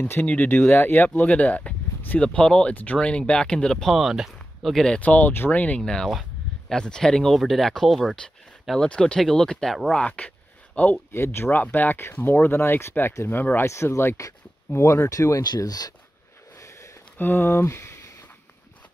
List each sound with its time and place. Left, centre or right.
0.3 s speech: left; by 4.8 s centre
5.0 s speech: left
5.8 s speech: centre
8.7 s speech: centre
9.9 s a sound: centre
11.1 s speech: left
11.6 s speech: left
13.7 s speech: left
15.0 s speech: left
16.5 s a sound: left
17.2 s speech: left